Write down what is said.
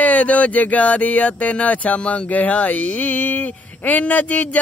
بے روزگاری اتے نشہ مہنگائی، ایہناں چیزاں۔